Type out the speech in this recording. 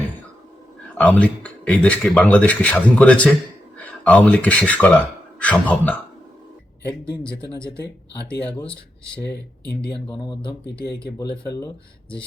আওয়ামী লীগ এই দেশকে, বাংলাদেশকে স্বাধীন করেছে। আওয়ামী লীগকে শেষ করা সম্ভব না। একদিন যেতে না যেতে 8ই আগস্ট সে ইন্ডিয়ান গণমাধ্যম পিটিআইকে বলে ফেলল যে।